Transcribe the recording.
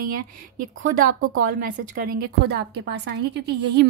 है, ये खुद आपको कॉल मैसेज करेंगे, खुद आपके पास आएंगे, क्योंकि यही।